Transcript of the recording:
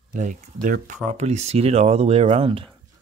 Like, they're properly seated all the way around.